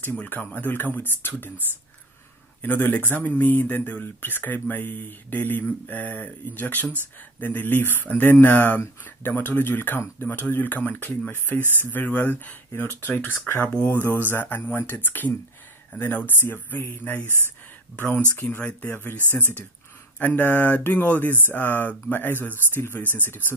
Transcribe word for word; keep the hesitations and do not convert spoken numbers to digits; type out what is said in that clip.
Team will come, and they will come with students. You know, they'll examine me, and then they will prescribe my daily uh, injections. Then they leave. And then um, dermatology will come. Dermatology will come and clean my face very well, you know, to try to scrub all those uh, unwanted skin. And then I would see a very nice brown skin right there, very sensitive. And uh, doing all this, uh, my eyes were still very sensitive. So